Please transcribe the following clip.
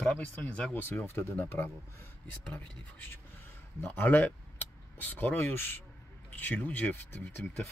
prawej stronie zagłosują wtedy na Prawo i Sprawiedliwość. No ale skoro już ci ludzie w tym